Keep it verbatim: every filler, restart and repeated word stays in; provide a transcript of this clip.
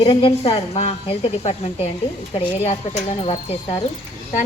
Niranjan sir మా health డిపార్ట్మెంటే అండి. ఇక్కడ ఏరియా హాస్పిటల్లోనే వర్క్ చేస్తారు. కానీ.